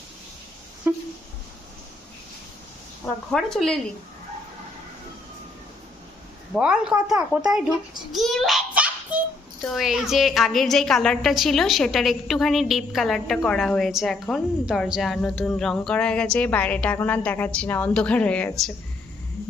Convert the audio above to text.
আবার ঘরে চলে এলি? বল কথা, কোথায় ঢুকছি? তো এই যে আগের যেই কালারটা ছিল সেটার একটুখানি ডিপ কালারটা করা হয়েছে। এখন দরজা নতুন রং করা হয়ে গেছে, বাইরেটা এখন আর দেখাচ্ছি না, অন্ধকার হয়ে গেছে।